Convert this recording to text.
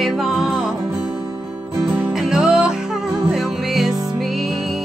Long, and oh, how he'll miss me.